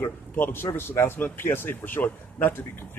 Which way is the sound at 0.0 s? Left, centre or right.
Left.